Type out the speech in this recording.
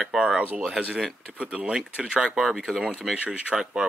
Trackbar, I was a little hesitant to put the link to the track bar because I wanted to make sure this track bar